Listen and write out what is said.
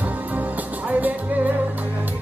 Ay, de aquel.